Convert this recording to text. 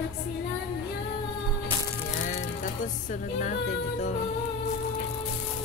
Yan. Tapos, sunod natin ito.